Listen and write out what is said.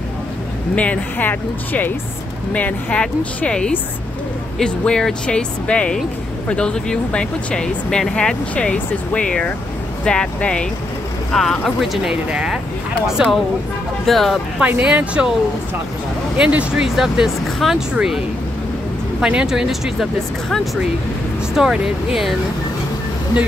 Manhattan Chase. Manhattan Chase is where Chase Bank, for those of you who bank with Chase, Manhattan Chase is where that bank originated at. So the financial industries of this country, started in New